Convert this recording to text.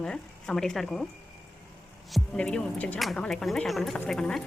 செம்ம டேஸ்ட்டாக இருக்கும். இந்த வீடியோ உங்களுக்கு பிடிச்சிருந்துச்சுன்னா மறக்காம லைக் பண்ணுங்கள், ஷேர் பண்ணுங்கள், சப்ஸ்கிரைப் பண்ணுங்கள்.